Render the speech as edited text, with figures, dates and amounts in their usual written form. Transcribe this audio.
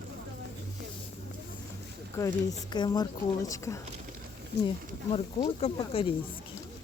Корейская морковочка. Не, морковка по-корейски.